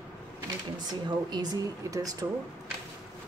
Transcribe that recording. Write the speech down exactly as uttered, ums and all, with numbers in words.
You can see how easy it is to.